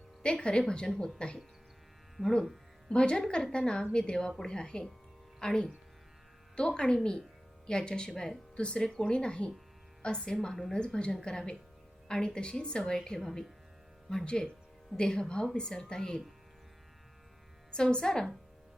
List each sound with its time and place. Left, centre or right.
0.2 s a woman's voice: left
2.9 s a woman's voice: left
8.5 s a woman's voice: left
17.9 s a woman's voice: centre